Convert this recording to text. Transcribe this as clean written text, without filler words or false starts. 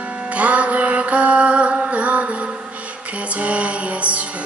강을 건너는 그대의.